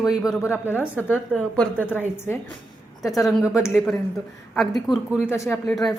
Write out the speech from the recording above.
शेवईबरोबर आपल्याला सतत परतत राहायचं आहे त्याचा रंग बदलेपर्यंत. अगदी कुरकुरीत असे आपले ड्राय.